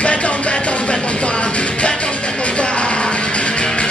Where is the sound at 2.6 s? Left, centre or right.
Left.